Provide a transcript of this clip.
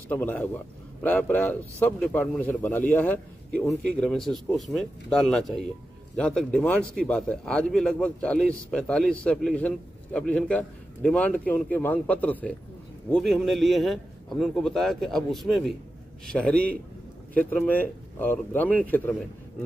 System बनाया हुआ, प्राय प्राय सब डिपार्टमेंट से बना लिया है कि उनकी ग्रीवेंसेस को उसमें डालना चाहिए। जहां तक डिमांड्स की बात है, आज भी लगभग 40-45 एप्लीकेशन का डिमांड के उनके मांग पत्र थे, वो भी हमने लिए हैं। हमने उनको बताया कि अब उसमें भी शहरी क्षेत्र में और ग्रामीण क्षेत्र में।